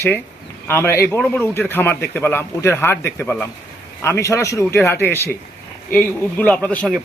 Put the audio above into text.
আমরা এই বড় বড় উটের খামার দেখতে পেলাম, উটের হাট দেখতে পেলাম। আমি সরাসরি উটের হাটে এসে এই উটগুলো আপনাদের সঙ্গে।